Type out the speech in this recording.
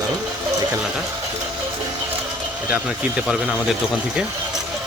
দারুণ এই খেলনাটা, এটা আপনারা কিনতে পারবেন আমাদের দোকান থেকে।